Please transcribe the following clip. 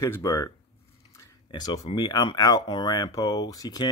Pittsburgh. And so for me, I'm out on Ryan Poles. He can.